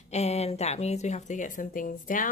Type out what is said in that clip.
And that means we have to get some things down.